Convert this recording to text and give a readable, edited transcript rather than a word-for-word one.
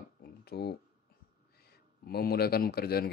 Untuk memudahkan pekerjaan.